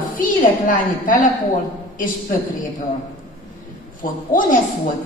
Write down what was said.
Félek lányi telepol és pökréből. Von Oles volt.